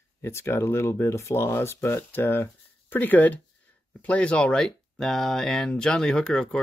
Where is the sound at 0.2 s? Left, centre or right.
Left.